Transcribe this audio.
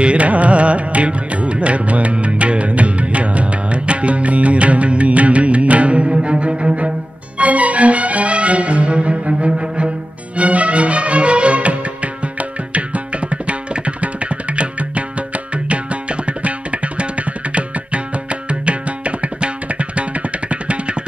പേരാറ്റിൽ പുലർമങ്ക നീരാട്ടിനിറങ്ങി.